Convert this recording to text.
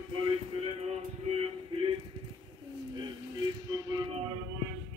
Епископа Романа.